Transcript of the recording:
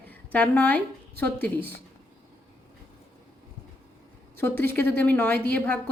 4 9 36, 36কে যদি আমি 9 দিয়ে ভাগ